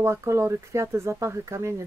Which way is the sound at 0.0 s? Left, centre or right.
Right.